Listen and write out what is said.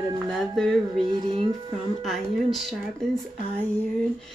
Another reading from Iron Sharpens Iron.